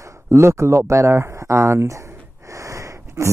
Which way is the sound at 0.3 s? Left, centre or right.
Right.